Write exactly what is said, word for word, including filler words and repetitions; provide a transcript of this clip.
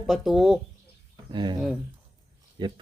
ประตู เออ อืม เจ็ด